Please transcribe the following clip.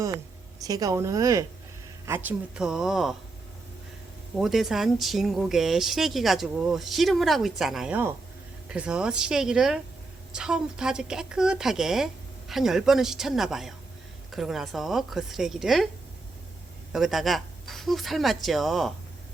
제가 오늘 아침부터 오대산 진고개 시래기 가지고 씨름을 하고 있잖아요. 그래서 시래기를 처음부터 아주 깨끗하게 한 10번은 씻었나 봐요. 그러고 나서 그 쓰레기를 여기다가 푹 삶았죠.